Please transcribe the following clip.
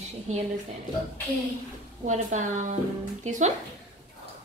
He understands it. Okay. What about this one?